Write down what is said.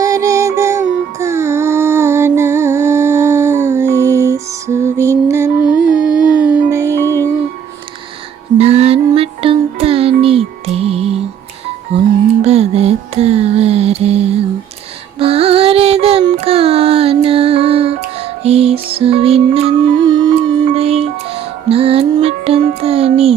பாரதம் காணா இயேசுவின் அன்பை நான் மட்டும் தனித்தே உண்பது தவறு. பாரதம் காணா இயேசுவின் அன்பை நான் மட்டும் தனி.